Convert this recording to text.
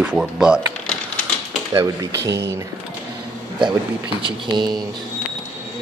For a buck. That would be keen. That would be peachy keen.